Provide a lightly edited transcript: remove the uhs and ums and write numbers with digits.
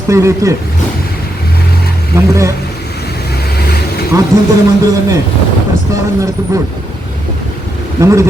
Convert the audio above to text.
അവസ്ഥയിലേക്ക് നമ്മുടെ ആഭ്യന്തരമന്ത്രി തന്നെ പ്രസ്താവന നടത്തുമ്പോൾ നമ്മുടെ.